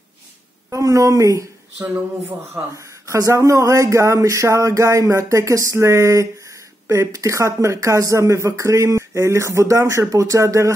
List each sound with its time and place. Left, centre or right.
0.7 s speech: right
2.0 s a man's voice: right
2.7 s speech: right